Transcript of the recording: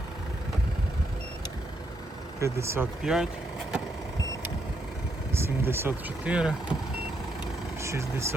55, 74, 60.